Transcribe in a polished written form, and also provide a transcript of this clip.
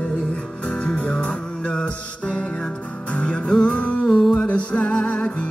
Do you understand? Do you know what it's like?